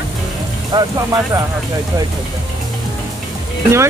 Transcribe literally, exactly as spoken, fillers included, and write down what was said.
啊，臭玛莎，可以可以可以。你们。